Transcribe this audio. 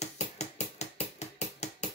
(no speech)